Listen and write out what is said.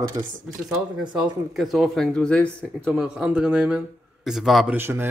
עס? ווילסט עס האלטן קענסט האלטן, קענסט ארויפלייגן דא זעסט, אונז האבן אויך אנדערע נעמען. איז ווייבערישע נעמען.